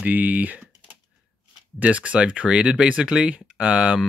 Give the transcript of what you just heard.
the discs I've created, basically.